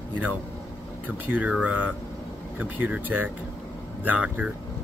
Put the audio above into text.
You know, computer tech, doctor.